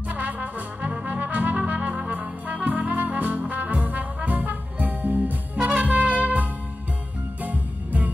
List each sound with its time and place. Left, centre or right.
0.1 s trumpet: right
5.8 s music: right
7.4 s music: right